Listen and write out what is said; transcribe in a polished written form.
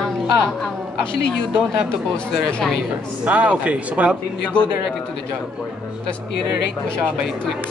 Ah, actually, you don't have to post the resume first. Ah, okay. So, paano? You go directly to the job. Tapos, i-rate mo siya by clicks.